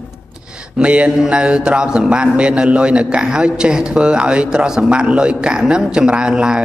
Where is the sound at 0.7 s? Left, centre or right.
Centre.